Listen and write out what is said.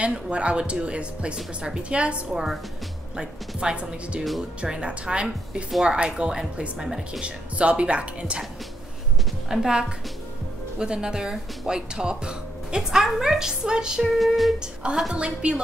And what I would do is play Superstar BTS or like find something to do during that time before I go and place my medication. So I'll be back in 10. I'm back with another white top. It's our merch sweatshirt! I'll have the link below.